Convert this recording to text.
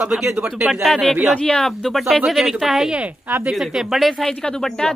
सबके दुपट्टे दुपट्टा देख लो जी आप, दुपट्टे से बिकता है ये, आप देख सकते हैं बड़े साइज का दुपट्टा।